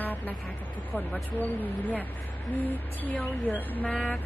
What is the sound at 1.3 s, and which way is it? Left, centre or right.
Speech, left.